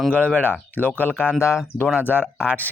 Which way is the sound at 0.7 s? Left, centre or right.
Left.